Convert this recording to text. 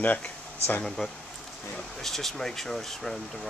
Neck, Simon, but Let's just make sure it's round the right.